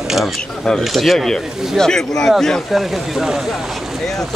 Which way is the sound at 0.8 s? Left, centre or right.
Centre.